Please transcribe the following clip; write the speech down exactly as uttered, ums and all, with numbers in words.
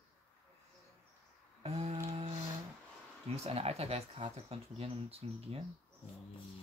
Äh, du musst eine Altergeistkarte kontrollieren, um zu negieren.